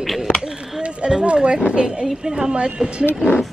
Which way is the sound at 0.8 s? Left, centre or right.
Right.